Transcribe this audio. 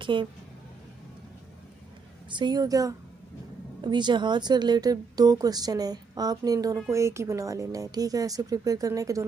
सही हो गया। अभी जहाद से रिलेटेड दो क्वेश्चन है, आपने इन दोनों को एक ही बना लेना है, ठीक है। ऐसे प्रिपेयर करना है कि दोनों।